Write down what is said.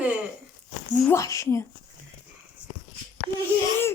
Właśnie.